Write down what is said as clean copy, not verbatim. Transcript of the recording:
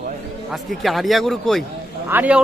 আজকে কি আড়িয়া গরু কই? আরিয়া।